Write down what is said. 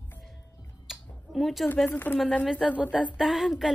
Muchos besos por mandarme estas botas tan calientes.